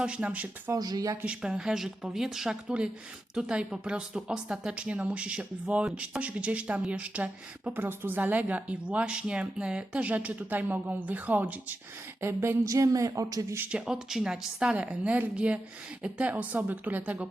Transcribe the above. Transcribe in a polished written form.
Coś nam się tworzy, jakiś pęcherzyk powietrza, który tutaj po prostu ostatecznie no, musi się uwolnić. Coś gdzieś tam jeszcze po prostu zalega i właśnie te rzeczy tutaj mogą wychodzić. Będziemy oczywiście odcinać stare energie, te osoby, które tego